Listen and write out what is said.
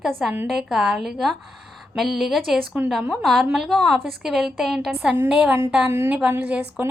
ఇక సండే ఖాళీగా మెల్లిగా చేసుకుంటాము. నార్మల్గా ఆఫీస్కి వెళ్తే ఏంటంటే సండే వంట అన్ని పనులు చేసుకొని.